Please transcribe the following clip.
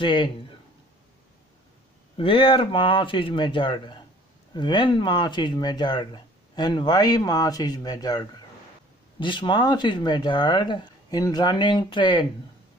Train. Where mass is measured, when mass is measured, and why mass is measured. This mass is measured in running train.